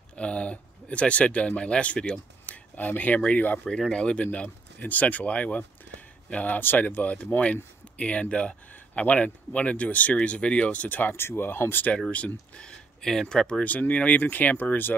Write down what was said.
As I said in my last video, I'm a ham radio operator, and I live in central Iowa, outside of Des Moines. And I want to do a series of videos to talk to homesteaders and preppers and, you know, even campers.